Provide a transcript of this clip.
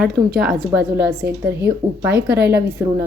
तुमच्या आजूबाजूला असेल तर हे उपाय करायला विसरू नका.